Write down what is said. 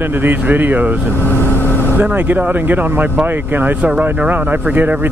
Into these videos, and then I get out and get on my bike and I start riding around. I forget everything.